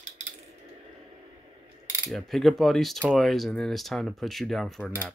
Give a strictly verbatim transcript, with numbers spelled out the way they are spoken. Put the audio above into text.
Yeah, pick up all these toys, and then it's time to put you down for a nap.